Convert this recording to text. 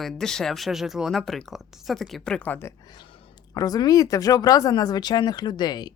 Дешевше житло, наприклад. Це такі приклади. Розумієте, вже образа на звичайних людей.